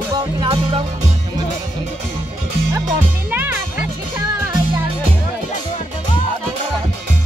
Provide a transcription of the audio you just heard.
বসি না।